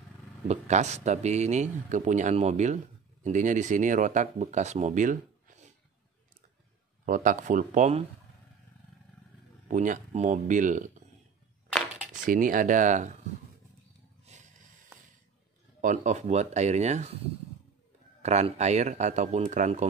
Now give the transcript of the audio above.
Bekas, tapi ini kepunyaan mobil. Intinya di sini rotak bekas mobil, rotak full pom punya mobil. Sini ada on off buat airnya, keran air ataupun keran.